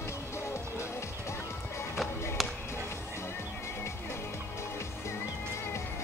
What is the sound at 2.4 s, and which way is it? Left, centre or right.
Basketball bounce, centre.